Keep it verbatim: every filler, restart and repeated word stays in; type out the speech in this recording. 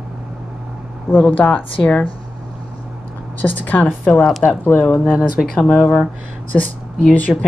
Little dots here, just to kind of fill out that blue. And then as we come over, just use your